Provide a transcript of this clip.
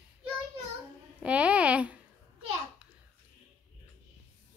É.